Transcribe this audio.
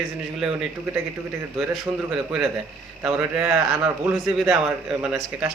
জিনিসগুলো উনি টুকিটাকি টুকিটাকি ধরে সুন্দর করে করে দেয়। তারপর ওইটা আনার ভুল হয়েছে বিধায় আমার মানে আজকে।